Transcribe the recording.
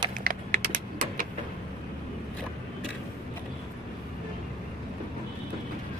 (no speech)